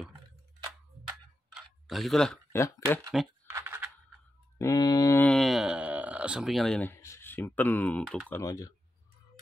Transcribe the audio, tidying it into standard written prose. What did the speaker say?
Nah gitulah ya. Oke, nih. Ini sampingan aja nih, simpen untuk anu aja.